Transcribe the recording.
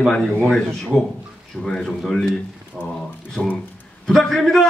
많이 응원해 주시고 주변에 좀 널리 유성 부탁드립니다.